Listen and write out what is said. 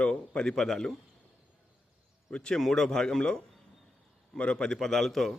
10 పదాలు. వచ్చే మూడో భాగంలో మరో 10 పదాలతో.